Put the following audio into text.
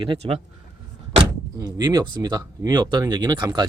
했지만 윔이 없습니다. 윔이 없다는 얘기는 감까지.